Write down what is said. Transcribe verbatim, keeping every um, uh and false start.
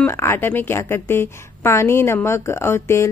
हम आटा में क्या करते हैं, पानी, नमक और तेल।